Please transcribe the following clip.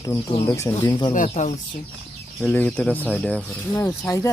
টুন টুন দেখছেন ডিম পারবো। ব্যথা উঠছে। এর লেগে তো এটা সাইডে পড়ে। না, সাইডা।